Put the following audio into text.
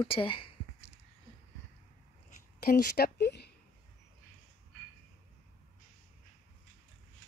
Kann ich stoppen?